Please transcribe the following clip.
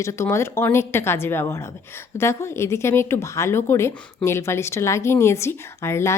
যেটা তোমাদের অনেকটা কাজে ব্যবহার হবে। তো দেখো, এদিকে আমি একটু ভালো করে নেল পালিশটা লাগিয়ে নিয়েছি। আর